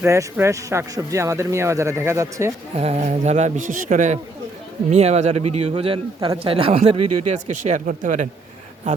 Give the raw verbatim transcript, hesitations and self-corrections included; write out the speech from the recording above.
Fresh fresh শাকসবজি আমাদের মিয়া বাজারে দেখা যাচ্ছে। আহ, যারা বিশেষ করে মিয়া বাজারে ভিডিও খোঁজেন, তারা চাইলে আমাদের ভিডিওটি আজকে শেয়ার করতে পারেন। আর।